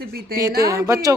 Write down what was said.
पीते हैं बच्चों।